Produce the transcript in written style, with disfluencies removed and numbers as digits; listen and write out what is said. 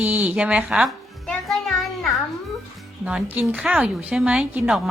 ใช่ไหมครับ แล้วก็นอนหนำ นอนกินข้าวอยู่ใช่ไหมกินดอกไม้